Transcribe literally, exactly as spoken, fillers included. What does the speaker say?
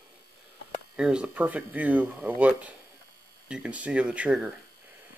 Here's the perfect view of what you can see of the trigger.